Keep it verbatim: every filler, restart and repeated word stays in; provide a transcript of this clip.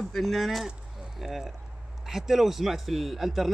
ان أنا آه، حتى لو سمعت في الإنترنت.